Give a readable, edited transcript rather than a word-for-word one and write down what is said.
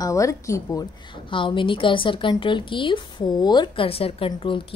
Our keyboard. How many cursor control key? 4 cursor control key.